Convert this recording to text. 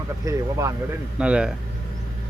มันก็เท่กว่าบ้านเขาได้นี่ นั่นแหละ